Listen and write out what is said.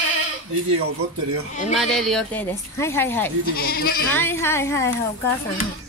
リリーが怒ってるよ。生まれる予定です。はいはいはい。リリーが怒ってる。はいはいはいはい、お母さん。